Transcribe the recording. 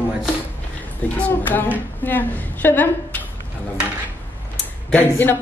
Much. Thank you so much. Welcome. Yeah. Show them. I love you. Guys.